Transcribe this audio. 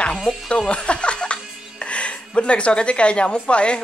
Nyamuk tuh. Bener suaranya kayak nyamuk, Pak ya.